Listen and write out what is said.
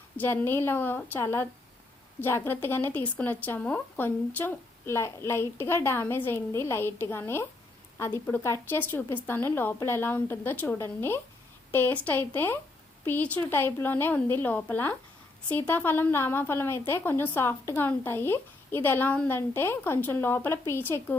జర్నీలో చాలా జాగ్రత్తగానే తీసుకుని వచ్చాము. కొంచెం లైట్గా డ్యామేజ్ అయింది, లైట్గానే. అది ఇప్పుడు కట్ చేసి చూపిస్తాను, లోపల ఎలా ఉంటుందో చూడండి. టేస్ట్ అయితే పీచు టైప్లోనే ఉంది లోపల. సీతాఫలం, రామాఫలం అయితే కొంచెం సాఫ్ట్గా ఉంటాయి. ఇది ఎలా ఉందంటే కొంచెం లోపల పీచు ఎక్కువ.